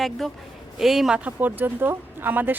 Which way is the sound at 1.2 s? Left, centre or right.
Right.